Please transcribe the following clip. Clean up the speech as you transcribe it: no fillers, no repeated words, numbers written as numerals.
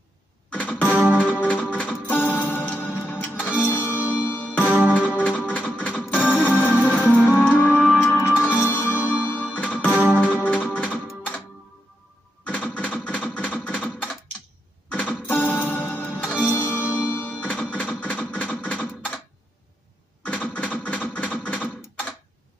(no speech)